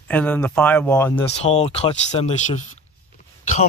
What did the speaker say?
And then the firewall and this whole clutch assembly should come.